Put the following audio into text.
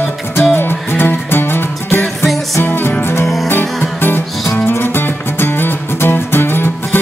To good things in your past.